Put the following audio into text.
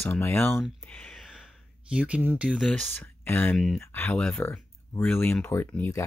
On my own. You can do this, and however, really important, you guys.